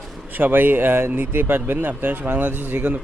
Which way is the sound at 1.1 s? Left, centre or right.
Right.